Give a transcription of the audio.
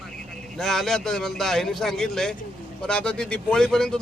नाही आले आता, मला ह्यांनी सांगितलंय, पण आता ती दीपावलीपर्यंत.